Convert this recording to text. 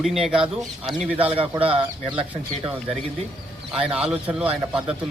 గుడినే కాదు, అన్ని విధాలుగా కూడా నిర్లక్ష్యం చేయడం జరిగింది. ఆయన ఆలోచనలు, ఆయన పద్ధతులు.